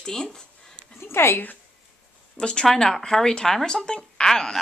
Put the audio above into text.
15th. I think I was trying to hurry time or something. I don't know.